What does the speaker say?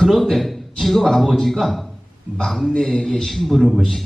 그런데 지금 아버지가 막내에게 심부름을 시켜.